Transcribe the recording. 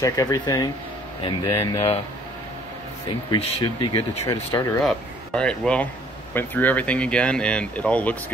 Check everything, and then I think we should be good to try to start her up. All right, well, went through everything again, and it all looks good.